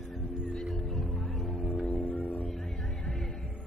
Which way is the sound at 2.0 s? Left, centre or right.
Left.